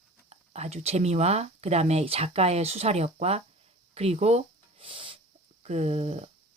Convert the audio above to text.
아주 재미와 그 다음에 작가의 수사력과 그리고 그